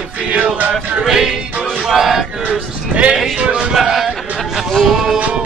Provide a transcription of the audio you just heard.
Feel after eight bushwhackers, eight bushwhackers. Oh.